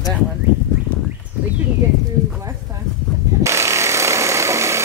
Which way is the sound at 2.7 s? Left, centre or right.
Right.